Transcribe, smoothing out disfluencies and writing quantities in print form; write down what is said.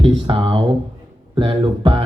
พี่สาว และลุงป้า